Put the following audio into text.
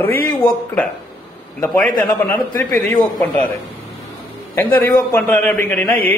ரீஒர்க்டு. இந்த போயத்தை என்ன பண்ணாரு, திருப்பி ரீஒர்க் பண்றாரு. எங்க ரீஒர்க் பண்றாரு அப்படின்னு கேட்டீங்கன்னா,